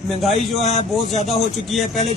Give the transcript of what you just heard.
महंगाई जो है बहुत ज़्यादा हो चुकी है। पहले।